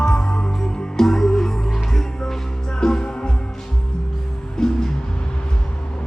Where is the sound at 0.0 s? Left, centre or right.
Centre.